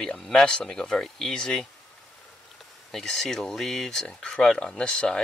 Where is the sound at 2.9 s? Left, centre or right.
Centre.